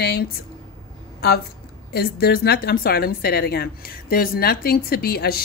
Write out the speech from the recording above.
Of is there's nothing, I'm sorry, let me say that again. There's nothing to be ashamed.